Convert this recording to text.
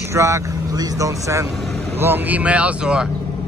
Truck. Please don't send long emails or